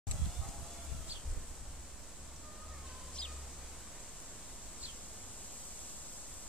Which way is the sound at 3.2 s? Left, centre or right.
Left.